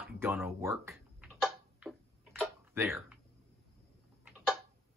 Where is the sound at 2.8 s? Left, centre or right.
Centre.